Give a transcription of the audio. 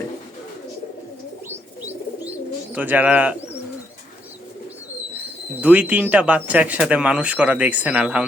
তো যারা 2-3টা বাচ্চা একসাথে মানুষ করা দেখছেন, আলহামদুলিল্লাহ।